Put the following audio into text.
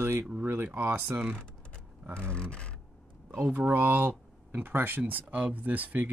Really, really awesome. Overall impressions of this figure.